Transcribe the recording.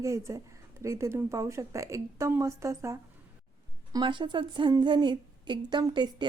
घ्यायचं आहे. तर इथे तुम्ही पाहू शकता, एकदम मस्त असा माशाचा झणझणीत एकदम टेस्टी.